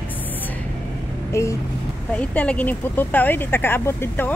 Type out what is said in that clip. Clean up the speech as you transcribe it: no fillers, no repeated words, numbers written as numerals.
8. Paita lagi ni pututa oy, di ta kaabot dito.